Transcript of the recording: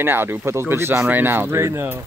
Now, dude. Put those bitches on right now, dude. Right now.